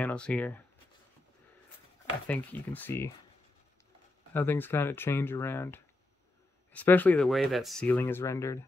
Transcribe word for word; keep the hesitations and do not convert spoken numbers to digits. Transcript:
Panels here, I think you can see how things kind of change around, especially the way that ceiling is rendered.